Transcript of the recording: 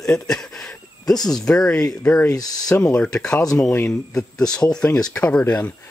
This is very, very similar to Cosmoline that this whole thing is covered in.